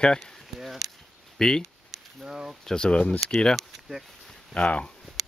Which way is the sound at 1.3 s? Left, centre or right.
Left.